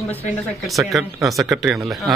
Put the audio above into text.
കുടുംബശ്രീന്റെ secretary ആണല്ലേ?